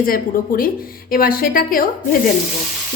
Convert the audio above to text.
যায় পুরোপুরি। এবার সেটাকেও ভেজে নেব।